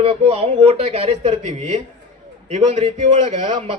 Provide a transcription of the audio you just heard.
ಅವ್ನ್ ಓಟಾಗಿ ಆರಿಸ್ತಿರ್ತೀವಿ. ಈಗ ಒಂದ್ ರೀತಿ ಒಳಗ.